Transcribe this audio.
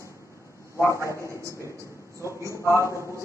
What I can expect. So you are proposing.